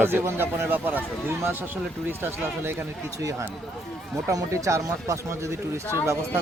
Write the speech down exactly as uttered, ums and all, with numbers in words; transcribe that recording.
জীবনযাপনের ব্যাপার আছে। দুই মাস আসলে টুরিস্ট আসলে আসলে এখানে কিছুই হয় না। মোটামুটি চার মাস পাঁচ মাস যদি টুরিস্টের ব্যবস্থা।